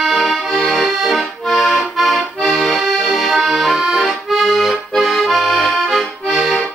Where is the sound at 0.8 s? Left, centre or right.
Centre.